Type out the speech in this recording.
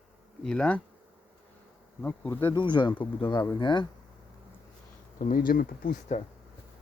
Ile? No kurde, dużo ją pobudowały, nie? To my idziemy po puste.